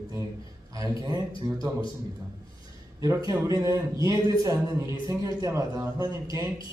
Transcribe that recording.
때 알게 되었던 것입니다. 이렇게 우리는 이해되지 않는 일이 생길 때마다 하나님께